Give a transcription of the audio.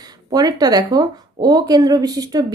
পরেরটা দেখো, ও কেন্দ্র বিশিষ্ট।